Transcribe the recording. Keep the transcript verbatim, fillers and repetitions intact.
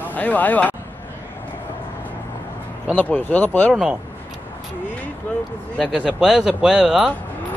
Ahí va, ahí va. ¿Qué onda, pollo? ¿Sí vas a poder o no? Sí, claro que sí. De que se puede, se puede, ¿verdad?